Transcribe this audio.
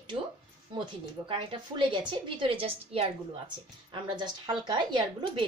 একটু মথে নিব, কারণ এটা ফুলে গেছে, ভিতরে জাস্ট ইয়ারগুলো আছে, আমরা জাস্ট হালকা ইয়ারগুলো বের।